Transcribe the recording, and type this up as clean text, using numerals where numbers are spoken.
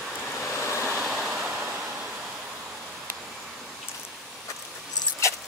(no speech)